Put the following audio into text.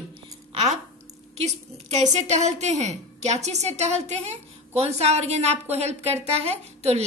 आप कैसे टहलते हैं, क्या चीज से टहलते हैं, कौन सा ऑर्गन आपको हेल्प करता है? तो।